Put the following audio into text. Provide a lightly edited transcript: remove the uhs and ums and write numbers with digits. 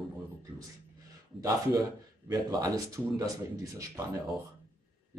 Euro plus. Und dafür werden wir alles tun, dass wir in dieser Spanne auch